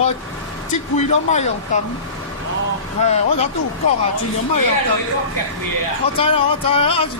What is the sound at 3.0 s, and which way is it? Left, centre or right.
Speech, left.